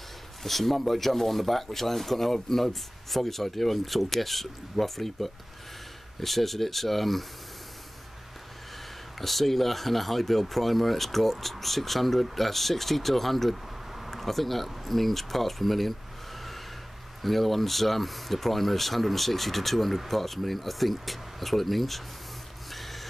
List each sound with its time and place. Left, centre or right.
0.4 s speech: centre
9.2 s speech: centre
17.2 s speech: centre
22.7 s a sound: centre